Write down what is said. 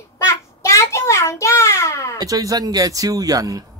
八假超人家。最新嘅超人。